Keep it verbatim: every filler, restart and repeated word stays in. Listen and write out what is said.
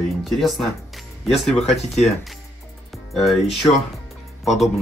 Интересно. Если вы хотите э, еще подобные